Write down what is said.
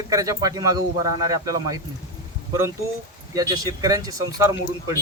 शेतकऱ्याच्या पाठीमागे उभं राहणारे आपल्याला माहीत नाही, परंतु या ज्या शेतकऱ्यांचे संसार मोडून पडले.